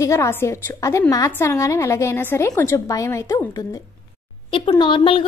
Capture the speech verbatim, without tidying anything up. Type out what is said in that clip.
రాసేయచ్చు. అదే మ్యాథ్స్ అనగానే ఎలాగైనా సరే కొంచెం భయం అయితే ఉంటుంది. ఇప్పుడు నార్మల్గా.